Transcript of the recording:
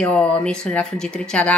Ho messo nella friggitrice ad